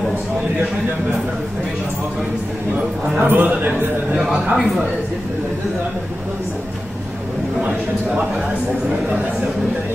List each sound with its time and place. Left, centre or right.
3.2 s speech: right
4.2 s speech: centre